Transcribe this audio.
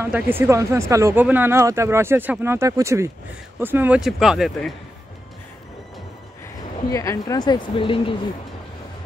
होता है, किसी कॉन्फ्रेंस का लोगो बनाना होता है, ब्रोशर छपना होता है, कुछ भी उसमें वो चिपका देते हैं। ये एंट्रेंस है इस बिल्डिंग की जी।